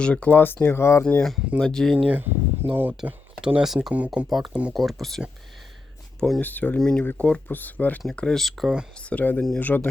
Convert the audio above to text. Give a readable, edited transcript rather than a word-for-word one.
Дуже класні, гарні, надійні ноути в тонесенькому компактному корпусі. Повністю алюмінієвий корпус, верхня кришка, всередині жодних.